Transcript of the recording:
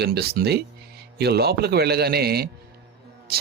కనిపిస్తుంది. ఇక లోపలికి వెళ్ళగానే.